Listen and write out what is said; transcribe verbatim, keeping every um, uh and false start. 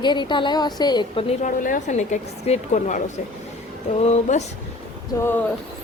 માર્ગેરીટા લાવ્યા છે, એક પનીરવાળો લાવ્યો છે ને એક સ્વીટ કોર્નવાળો છે. તો બસ જો.